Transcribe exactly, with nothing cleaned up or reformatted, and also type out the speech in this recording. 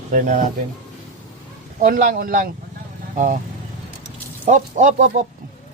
Try na natin. On lang, on lang. Oh. Up, up, up, up.